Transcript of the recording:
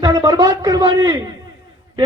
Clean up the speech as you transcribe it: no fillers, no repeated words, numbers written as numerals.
બરબાદ કરવાની.